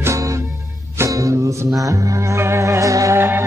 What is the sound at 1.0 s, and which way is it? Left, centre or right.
Music, right.